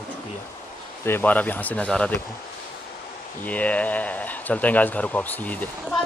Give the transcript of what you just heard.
चुकी है। तो एक बार अब यहाँ से नज़ारा देखो। ये चलते हैं गाइस घर को अब सीधे।